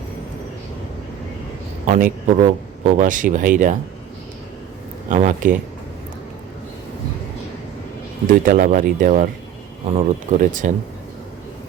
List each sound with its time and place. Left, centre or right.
1.9 s speech: right
5.0 s speech: right
8.3 s speech: right